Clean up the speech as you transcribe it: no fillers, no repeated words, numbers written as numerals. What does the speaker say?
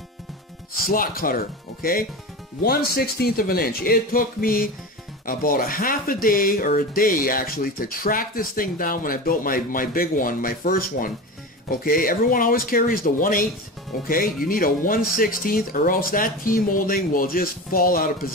Slot cutter, okay? 1/16 of an inch. It took me about a half a day, or a day actually, to track this thing down when I built my big one, my first one. Okay, everyone always carries the 1/8, okay? You need a 1/16 or else that T-molding will just fall out of position.